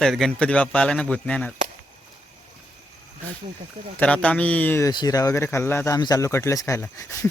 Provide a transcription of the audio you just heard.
गणपती बाप्पा आला ना, भूत नाही येणार. तर आता आम्ही शिरा वगैरे खाल्ला, आता आम्ही चाललो कटलेस खायला.